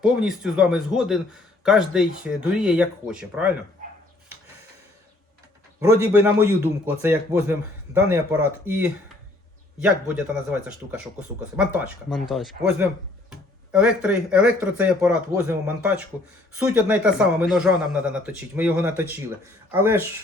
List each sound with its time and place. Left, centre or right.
0.0 s a man's voice: centre
6.8 s a man's voice: centre